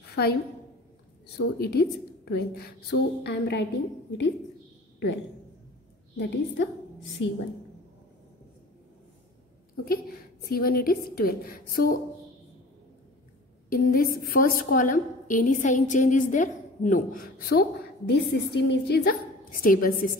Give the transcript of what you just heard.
5, so it is 12. So I am writing it is 12, that is the C1. Okay, C1 it is 12. So in this first column any sign change is there? No. So this system is a stable system.